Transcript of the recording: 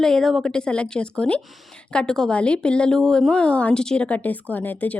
ఏదో ఒకటి సెలెక్ట్ చేసుకొని కట్టుకోవాలి. పిల్లలు ఏమో అంచు చీర కట్టేసుకో అని అయితే.